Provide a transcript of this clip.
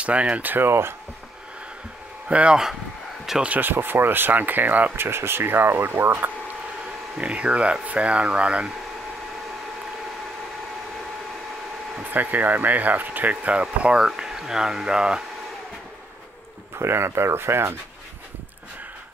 Thing until, well, until just before the sun came up, just to see how it would work. You can hear that fan running. I'm thinking I may have to take that apart and put in a better fan.